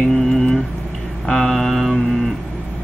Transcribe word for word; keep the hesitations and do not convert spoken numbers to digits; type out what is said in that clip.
Um,